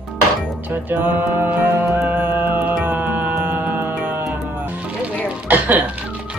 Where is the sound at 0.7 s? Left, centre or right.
Right.